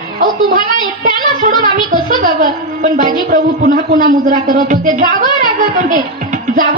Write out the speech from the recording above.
अहो, तुम्हाला एकट्याला सोडून आम्ही कसं जावं? पण बाजी प्रभू पुन्हा पुन्हा मुजरा करत होते, जावं राजा तुम्ही जावं.